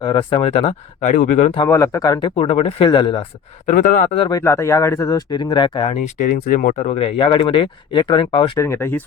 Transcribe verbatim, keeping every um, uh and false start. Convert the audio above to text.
रस्त्यामध्ये त्यांना गाडी उभी करून थांबावं लागतं, कारण ते पूर्णपणे फेल झालेलं असतं. तर मित्रांनो, आता जर बघितलं, आता या गाडीचा जो स्टेअरिंग रॅक आहे आणि स्टेअरिंगचं जे मोटर वगैरे आहे, या गाडीमध्ये electronic power steering येतं. ही.